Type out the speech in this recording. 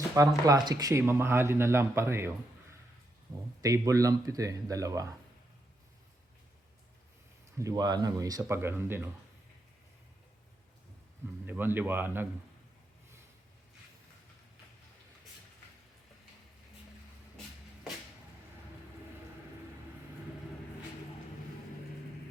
Parang classic siya eh, mamahalin na lampara eh. Oh. Oh, table lamp ito eh, dalawa. Liwanag, oh, isa pa ganun din oh. Di ba? Ang liwanag.